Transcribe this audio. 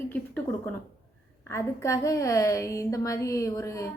Gift கொடுக்கணும். அதுக்காக இந்த மாதிரி ஒரு.